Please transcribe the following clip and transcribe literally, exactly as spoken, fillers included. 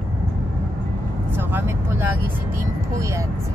So kami po lagi si Team Puyat.